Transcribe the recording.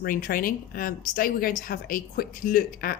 Marine Training. Today we're going to have a quick look at